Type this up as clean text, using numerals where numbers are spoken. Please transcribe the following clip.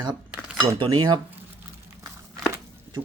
ครับ ส่วนตัวนี้ครับ